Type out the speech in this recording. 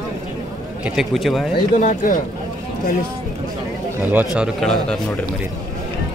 ಕಿತ್ತಕ್ಕೆ ಪೂಚೆ ಬಾಯ್? 5 4. 40,000 ಕೇಳಕತ್ತಾರ ನೋಡ್ರಿ ಮರಿ.